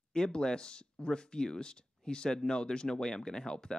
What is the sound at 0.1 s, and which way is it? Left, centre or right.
Speech, left.